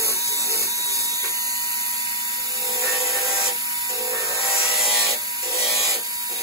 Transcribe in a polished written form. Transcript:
(no speech)